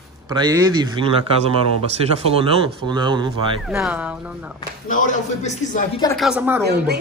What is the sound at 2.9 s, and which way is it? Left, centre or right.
A woman's voice, centre.